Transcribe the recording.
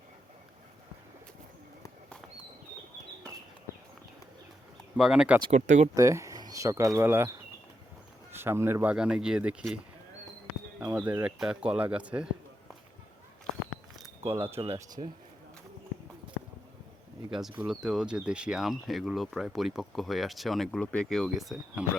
বাগানে কাজ করতে করতে সকালবেলা সামনের বাগানে গিয়ে দেখি আমাদের একটা কলা গাছে কলা চলে আসছে। এই গাছগুলোতেও যে দেশি আম, এগুলো প্রায় পরিপক্ক হয়ে আসছে, অনেকগুলো পেকেও গেছে। আমরা।